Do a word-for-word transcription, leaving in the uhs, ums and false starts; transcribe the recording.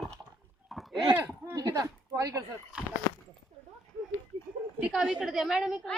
ए, निकिता, तू अलीकडे सर. टिकाव इकडे द्या मॅडम, इकडे.